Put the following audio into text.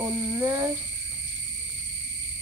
ഒന്ന്.